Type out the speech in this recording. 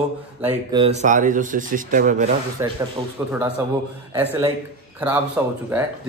Like सारे जो system है मेरा जो सेटअप है उसको थोड़ा सा वो ऐसे लाइक खराब सा हो चुका है।